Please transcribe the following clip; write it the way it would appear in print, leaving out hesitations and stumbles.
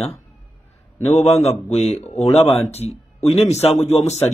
Ne bw'obanga ggwe olaba nti olina emisango gy'owamusalira.